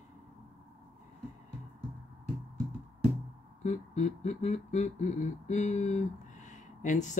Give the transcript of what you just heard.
And so